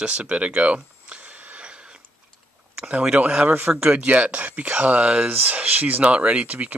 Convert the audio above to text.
Just a bit ago. Now we don't have her for good yet because she's not ready to be